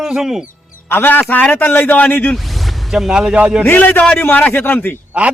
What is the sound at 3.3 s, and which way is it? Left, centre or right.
Speech, right.